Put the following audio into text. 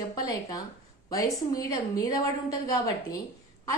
చెప్పలేక వయసు మీద పడి ఉంటుంది కాబట్టి.